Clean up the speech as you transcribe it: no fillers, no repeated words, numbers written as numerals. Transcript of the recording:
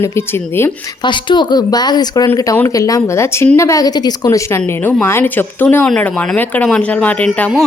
అనిపించింది. ఫస్ట్ ఒక బ్యాగ్ తీసుకోవడానికి టౌన్కి వెళ్ళాము కదా, చిన్న బ్యాగ్ అయితే తీసుకొని వచ్చినాను నేను. మా ఆయన చెప్తూనే ఉన్నాడు, మనం ఎక్కడ మనుషుల మాట వింటాము.